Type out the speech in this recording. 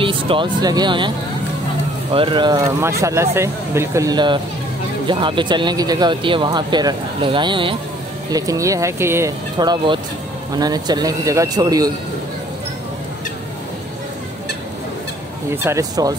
Stalls लगे हुए हैं और माशाल्लाह से बिल्कुल जहाँ पे चलने की जगह होती है वहाँ पे लगाए हुए हैं, लेकिन ये है कि ये थोड़ा बहुत उन्होंने चलने की जगह छोड़ी हुई। ये सारे स्टॉल्स।